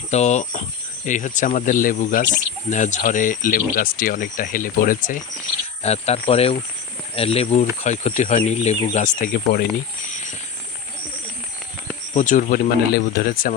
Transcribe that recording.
তো এই হচ্ছে আমাদের লেবু গাছ। ঝড়ে লেবু গাছটি অনেকটা হেলে পড়েছে। তারপরেও লেবুর ক্ষয়ক্ষতি হয়নি, লেবু গাছ থেকে পড়েনি। প্রচুর পরিমাণে লেবু ধরেছে।